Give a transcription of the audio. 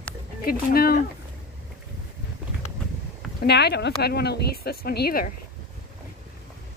Good to know. Now I don't know if I'd want to lease this one either.